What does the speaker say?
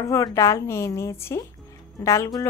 অড়হর ডাল নিয়ে নিয়েছি। ডালগুলো।